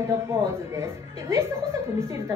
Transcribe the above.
ドポーズです。で、ウエスト細く見せるた